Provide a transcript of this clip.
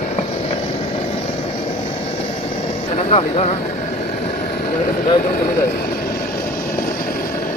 رکھ لئیدا نا، سدھا ایدھروں چلو جائے۔